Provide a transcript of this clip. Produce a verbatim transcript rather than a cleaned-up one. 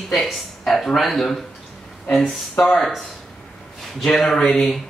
Text at random and start generating.